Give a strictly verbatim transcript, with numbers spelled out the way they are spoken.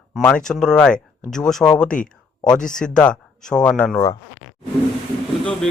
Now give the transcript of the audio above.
মানিকচন্দ্র রায়, যুব সভাপতি অজিত সিদ্ধা সহ অন্যান্যরা। আমি তো।